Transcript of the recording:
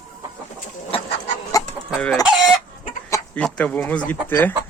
Evet. İlk tavuğumuz gitti.